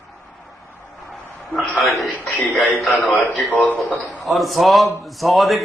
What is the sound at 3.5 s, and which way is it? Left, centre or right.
Speech, centre.